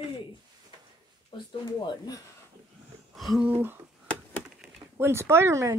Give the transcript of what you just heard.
He was the one who, when Spider-Man